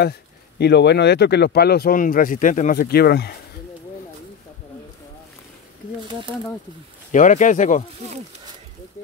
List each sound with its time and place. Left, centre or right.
0.6 s speech: left
7.1 s speech: left